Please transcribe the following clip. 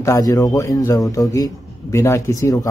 ताजिरों को इन ज़रूरतों की बिना किसी।